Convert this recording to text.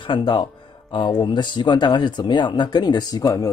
看到我们的习惯大概是怎么样，那跟你的习惯有没有？